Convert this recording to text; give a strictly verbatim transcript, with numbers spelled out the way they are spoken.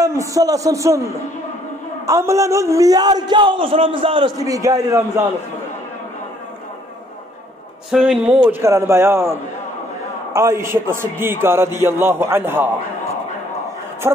صلی اللہ علیہ وسلم سن عملن ہند معیار کیا اوس رمضانس تہ بیٚیہِ غیر رمضانس منٛز۔ سٲنۍ موج کران بیان عائشہ صدیقہ رضی اللہ عنہا۔